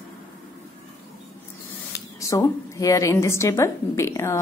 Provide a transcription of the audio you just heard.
So here in this table,